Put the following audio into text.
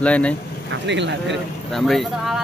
नै राम्रै।